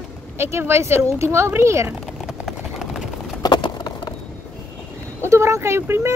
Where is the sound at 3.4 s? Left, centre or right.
Left.